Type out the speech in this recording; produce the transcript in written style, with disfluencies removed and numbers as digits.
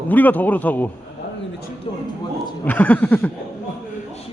우리가 더 그렇다고. 나는 근데 7대 5 두 번 했지.